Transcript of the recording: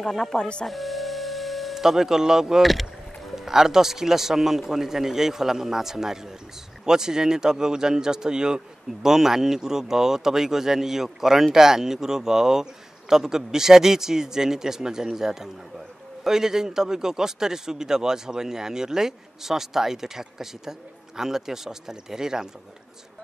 गर्न पर्यो सर। तपाईँको लगभग 8-10 किलोसम्मको नि चाहिँ यही खोलामा माछा मारियो हेर्नुहोस्। पछि चाहिँ नि तपाईँको झन् जस्तो यो बम हान्ने कुरो भयो, तपाईँको चाहिँ यो करन्टा हान्ने कुरो भयो, तपाईँको विषादी चिज चाहिँ नि त्यसमा चाहिँ ज्यादा हुन गयो। अहिले चाहिँ तपाईँको कसरी सुविधा भएछ भने हामीहरूलाई संस्था आइदियो ठ्याक्कसित, हामीलाई त्यो संस्थाले धेरै राम्रो गरेको छ।